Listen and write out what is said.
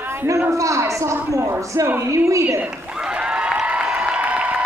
Number 5, sophomore Zoe Whedon.